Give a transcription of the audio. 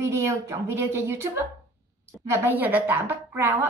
Video, chọn video cho YouTube á. Và bây giờ để tạo background á.